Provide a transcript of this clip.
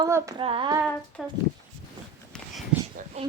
Брата.